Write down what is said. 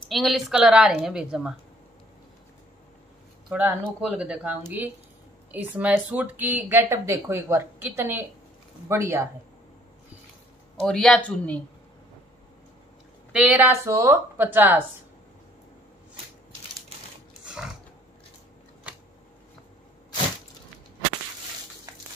English colour आ रहे हैं बे जमा। थोड़ा नू खोल के दिखाऊंगी। इसमें सूट की गेटअप देखो एक बार, कितनी बढ़िया है। और या चुन्नी 1350।